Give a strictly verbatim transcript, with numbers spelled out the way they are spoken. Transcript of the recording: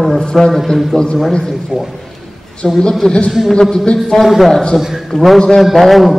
Or a friend that they would go through anything for. So we looked at history, we looked at big photographs of the Roseland Ballroom.